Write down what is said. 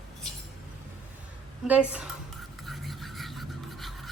Guys.